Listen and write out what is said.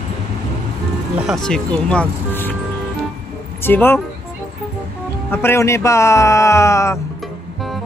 Lah, si Kumag. Si Bong? Après, on est ba.